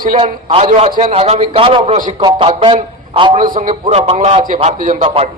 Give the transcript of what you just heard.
ছিলেন, আজও আছেন, আগামীকালও আপনারা শিক্ষক থাকবেন। আপনাদের সঙ্গে পুরো বাংলা আছে ভারতীয় জনতা পার্টি।